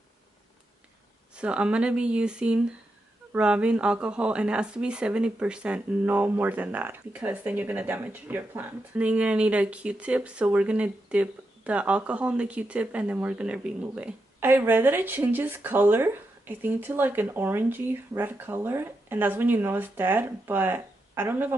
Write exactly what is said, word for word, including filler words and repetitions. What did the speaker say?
So I'm gonna be using rubbing alcohol, and it has to be seventy percent, no more than that, because then you're gonna damage your plant. And then you're gonna need a Q-tip, so we're gonna dip the alcohol in the Q-tip and then we're gonna remove it. I read that it changes color, I think to like an orangey red color, and that's when you know it's dead, but I don't know if I'm